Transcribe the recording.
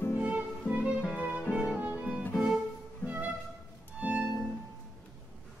(no speech)